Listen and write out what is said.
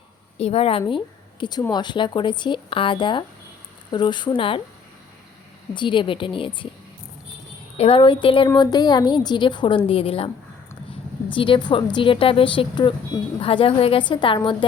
এবার আমি কিছু মশলা করেছি, আদা, রসুন আর জিরে বেটে নিয়েছি। এবার ওই তেলের মধ্যেই আমি জিরে ফোড়ন দিয়ে দিলাম। জিরেটা বেশ একটু ভাজা হয়ে গেছে, তার মধ্যে।